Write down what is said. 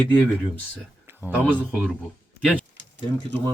Hediye veriyorum size. Damızlık olur bu. Genç. Deminki duman.